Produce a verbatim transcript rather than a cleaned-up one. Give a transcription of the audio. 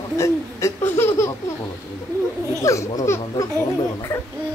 বড়। বড়। না।